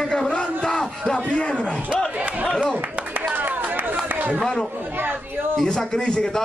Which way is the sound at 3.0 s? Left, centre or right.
Right.